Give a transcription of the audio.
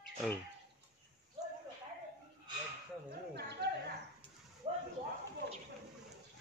Ừ.